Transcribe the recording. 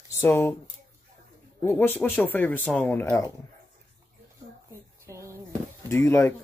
So, what's your favorite song on the album? Do you like